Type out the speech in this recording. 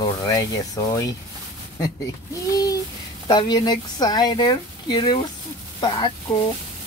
Los Reyes hoy. Está bien excited. Quiere un taco.